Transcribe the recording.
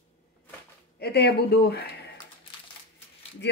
Это я буду